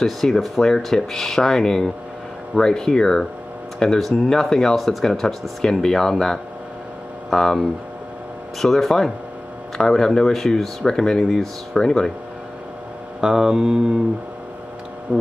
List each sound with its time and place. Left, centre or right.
0.0 s speech: centre
13.2 s speech: centre
15.1 s speech: right